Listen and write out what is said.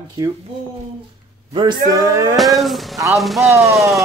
Q versus عمار.